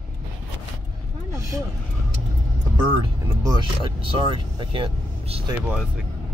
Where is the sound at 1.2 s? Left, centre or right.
Centre.